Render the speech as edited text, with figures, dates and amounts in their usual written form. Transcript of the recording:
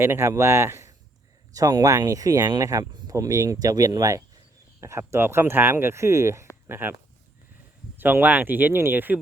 นะครับว่า ช่องว่างนี่คือหยังนะครับ ผมเองจะเว้นไว้ นะครับ ตอบคำถามก็คือนะครับ ช่องว่างที่เห็นอยู่นี่ก็คือ